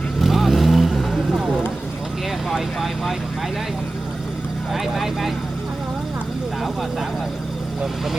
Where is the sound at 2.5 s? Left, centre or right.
Centre.